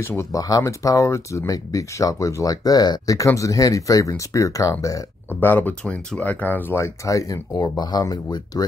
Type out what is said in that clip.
With Bahamut's power to make big shockwaves like that, it comes in handy favoring spear combat. A battle between two icons like Titan or Bahamut with threat.